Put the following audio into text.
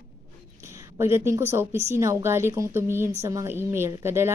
Pagdating ko sa opisina, ugali kong tumingin sa mga email.